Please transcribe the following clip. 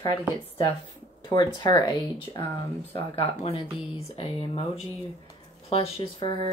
Try to get stuff towards her age. So I got one of these emoji plushes for her.